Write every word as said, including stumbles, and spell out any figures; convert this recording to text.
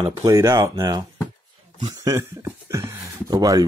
Of played out now. Nobody.